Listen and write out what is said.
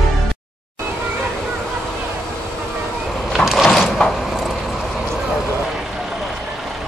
(no speech)